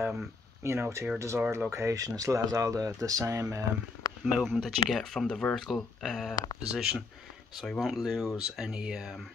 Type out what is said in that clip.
you know, to your desired location. It still has all the same movement that you get from the vertical position, so you won't lose any